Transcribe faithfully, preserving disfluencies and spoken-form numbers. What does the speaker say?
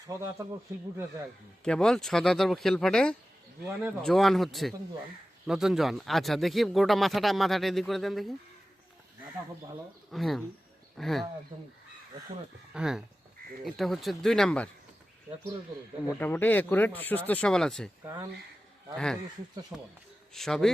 ছ দাঁতের পর খিলপুট আছে আর কি। কেবল ছ দাঁতের খেল ফাটে। জোয়ানে। জোয়ান হচ্ছে। নতুন জোয়ান। নতুন জোয়ান। আচ্ছা, দেখি গোটা মাথাটা, মাথাটা এদিক করে দেন দেখি। মাথা খুব ভালো। হ্যাঁ হ্যাঁ একদম একুরেট। হ্যাঁ, এটা হচ্ছে দুই নাম্বার। একুরেট গরু। মোটামুটি একুরেট, সুস্থ সবল আছে। কান হ্যাঁ। একদম সুস্থ সবল। সবই।